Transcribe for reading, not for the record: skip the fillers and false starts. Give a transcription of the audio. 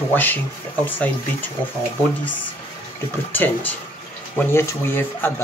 Washing the outside bit of our bodies to pretend when yet we have other.